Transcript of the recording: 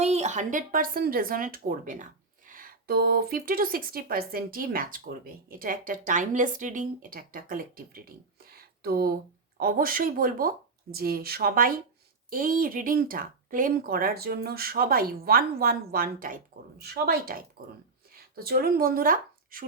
100% resonate করবে না, তো 50 টু 60%ই ম্যাচ করবে। এটা একটা টাইমলেস রিডিং, এটা একটা কালেকটিভ রিডিং। তো অবশ্যই বলবো যে সবাই এই রিডিংটা ক্লেম করার জন্য সবাই 111 টাইপ করুন, সবাই টাইপ করুন। তো চলুন বন্ধুরা।